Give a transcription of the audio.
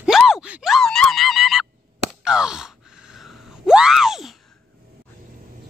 No! No, no, no, no, no! Oh. Why?